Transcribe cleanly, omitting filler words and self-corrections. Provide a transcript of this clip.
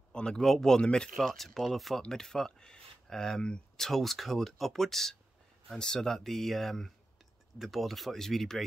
On the midfoot, ball of foot, midfoot, toes curled upwards, and so that the ball of the foot is really braced.